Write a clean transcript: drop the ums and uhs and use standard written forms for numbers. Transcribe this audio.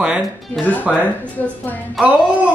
Planned? Is this planned? This goes planned. Oh!